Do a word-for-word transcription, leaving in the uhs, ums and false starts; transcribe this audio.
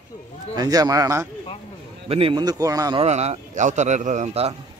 Enjoy ಮಾಡೋಣ ಬನ್ನಿ, ಮುಂದಕ್ಕೆ ಹೋಗೋಣ, ನೋಡೋಣ ಯಾವ ಥರ ಇರ್ತದೆ ಅಂತ.